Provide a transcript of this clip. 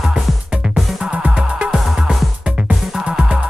(no speech)